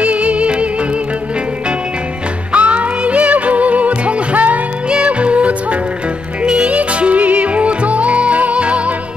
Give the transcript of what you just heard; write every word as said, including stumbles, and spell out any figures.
爱也无从，恨也无从，你去无踪。